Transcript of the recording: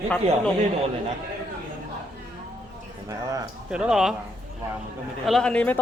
ไม่เกี่ยวไม่ได้โดนเลยนะ เห็นไหมว่า เสร็จแล้วเหรอ วางมันก็ไม่ได้ แล้วอันนี้ไม่ต้อง